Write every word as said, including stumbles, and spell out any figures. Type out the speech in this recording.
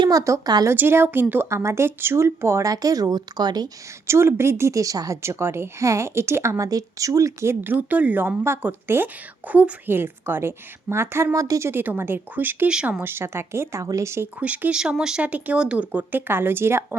মতো কালোজিরাও কিন্তু আমাদের চুল পড়াকে রোধ করে, চুল বৃদ্ধিতে সাহায্য করে। হ্যাঁ, এটি আমাদের চুলকে দ্রুত লম্বা করতে খুব হেল্প করে। মাথার মধ্যে যদি তোমাদের খুশকির সমস্যা থাকে, তাহলে সেই খুশকির সমস্যাটিকেও দূর করতে কালোজিরা।